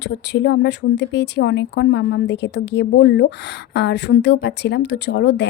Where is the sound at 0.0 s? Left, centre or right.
Left.